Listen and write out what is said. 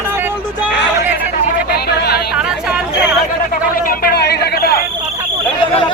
বলেছেন নিজেদের কথা। তারা চান যে রাজনৈতিক দলগুলো কথা বলবে।